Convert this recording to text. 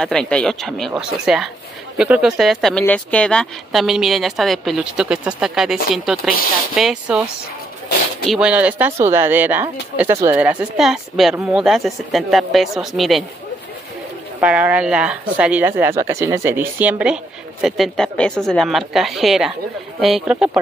A 38, amigos. O sea, yo creo que a ustedes también les queda. También miren esta de peluchito que está hasta acá de 130 pesos. Y bueno, esta sudadera, estas bermudas de 70 pesos, miren. Para ahora las salidas de las vacaciones de diciembre, 70 pesos de la marca Gera. Creo que por